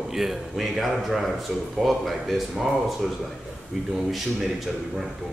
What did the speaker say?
Yeah. We ain't gotta drive. So the park like that small, so it's like we shooting at each other, we running, boom.